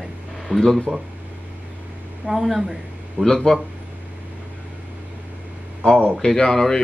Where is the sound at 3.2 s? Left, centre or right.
Centre.